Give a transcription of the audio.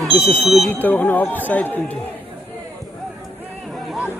উদ্দেশ্যে সুরজিৎ, তবে ওখানে অফ সাইড কিন্তু।